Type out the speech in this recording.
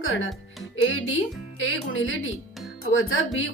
करणात AD, ए गुणिले D वजा बी.